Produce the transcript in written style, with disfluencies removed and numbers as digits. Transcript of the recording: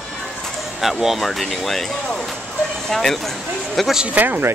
At Walmart anyway. And look what she found right